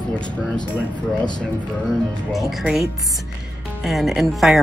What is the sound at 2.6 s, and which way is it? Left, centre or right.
Speech, centre.